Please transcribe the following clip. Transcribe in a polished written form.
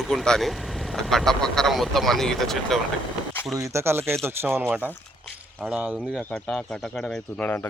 అనుకుంటా అని ఆ కట్ట పక్కన మొత్తం అన్ని ఈత చెట్లే ఉంటాయి. ఇప్పుడు ఈత కళ్ళకైతే వచ్చినాం అనమాట. ఆడ అది ఉంది ఆ కట్ట, ఆ కట్ట కాడనైతే ఉన్నాడంట.